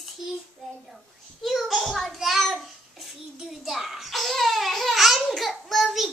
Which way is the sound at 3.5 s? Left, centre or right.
Centre.